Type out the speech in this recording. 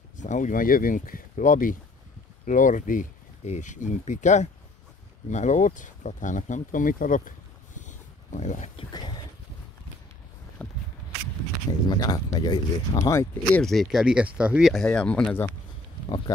Aztán úgy van, jövünk Labi, Lordi és Impike. Melót, Katának nem tudom, mit adok. Majd látjuk. Hát, nézd meg, átmegy a izé. Aha, itt érzékeli ezt a hülye helyen van ez a.